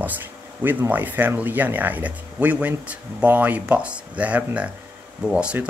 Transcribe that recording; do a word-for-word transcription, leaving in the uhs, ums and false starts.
المصري. With my family يعني عائلتي. We went by bus، ذهبنا بواسطة.